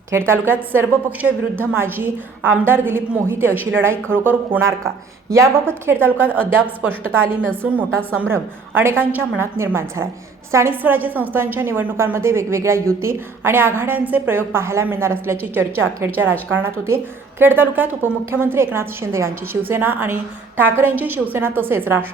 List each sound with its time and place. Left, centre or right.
0.1 s a woman's voice: centre